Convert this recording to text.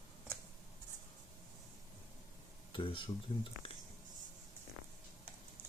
Теж один такий.